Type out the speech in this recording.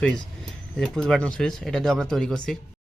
Switch, এই যে push button switch, এটা দিয়ে আমরা তৈরি করছি।